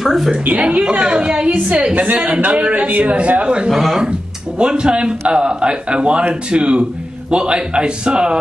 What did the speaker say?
Perfect. Yeah. And you know, yeah, he said. And then another idea I have. Uh-huh. One time, I wanted to. Well, I saw.